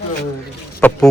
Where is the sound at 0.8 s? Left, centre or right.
Centre.